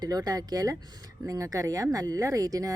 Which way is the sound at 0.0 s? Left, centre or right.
Right.